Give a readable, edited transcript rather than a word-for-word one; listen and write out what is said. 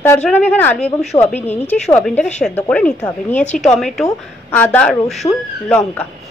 তার জন্য আমি এখানে আলু এবং সোয়াবিন নিয়ে নিচ্ছি। সোয়াবিনটাকে সেদ্ধ করে নিতে হবে। নিয়েছি টমেটো, আদা, রসুন, লঙ্কা।